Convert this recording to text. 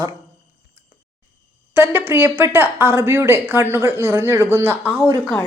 തന്റെ പ്രിയപ്പെട്ട അറബിയുടെ കണ്ണുകൾ നിറഞ്ഞൊഴുകുന്ന ആ ഒരു കാഴ്ച.